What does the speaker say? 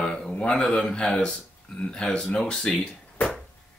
One of them has no seat.